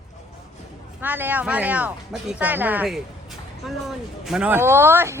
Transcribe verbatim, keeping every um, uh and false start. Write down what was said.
มาแล้วมาแล้ว มาตีกลอง ใช่ละ มาพระเอก มานอน มานอน โอ้ย